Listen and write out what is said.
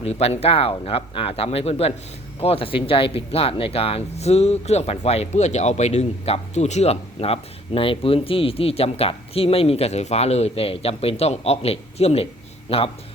หรือ1,900นะครับทำให้เพื่อนๆ ก็ตัดสินใจผิดพลาดในการซื้อเครื่องปั่นไฟเพื่อจะเอาไปดึงกับตู้เชื่อมนะครับ ในพื้นที่ที่จำกัดที่ไม่มีกระแสไฟฟ้าเลย แต่จำเป็นต้องออกเหล็กเชื่อมเหล็กนะครับ